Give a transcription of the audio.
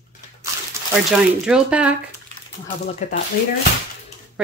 Our giant drill pack, we'll have a look at that later.